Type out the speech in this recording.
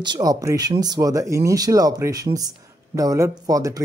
Which operations were the initial operations developed for the